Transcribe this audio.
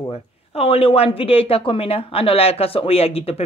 A only one video it a come in, and not like a something weh yuh get up.